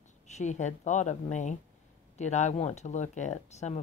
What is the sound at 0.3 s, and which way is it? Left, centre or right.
Speech, left.